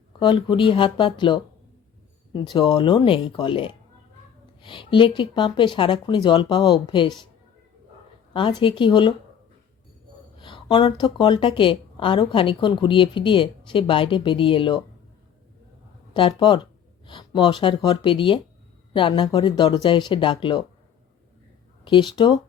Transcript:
Call ঘুরিয়ে হাত পাতল, জলও নেই কলে। ইলেকট্রিক পাম্পে সারাক্ষণই জল পাওয়া অভ্যেস, আজ এ কি হলো? অনর্থক কলটাকে আরও খানিকক্ষণ ঘুরিয়ে ফিরিয়ে সে বাইরে বেরিয়ে এলো। তারপর মশার ঘর পেরিয়ে রান্নাঘরের দরজায় এসে ডাকল, কেষ্ট।